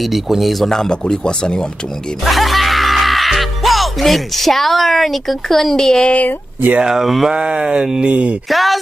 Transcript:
Kwenye hizo namba kuliko wasanii wa mtu mwingine. Big Shower ni kukundie. Jamani.